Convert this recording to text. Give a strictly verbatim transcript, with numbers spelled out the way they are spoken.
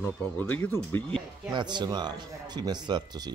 Popolo di YouTube, nazionale, primo estratto sì.